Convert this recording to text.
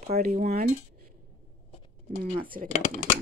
Party one. Let's see if I can open this one.